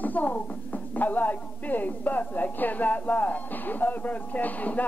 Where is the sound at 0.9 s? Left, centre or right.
Left.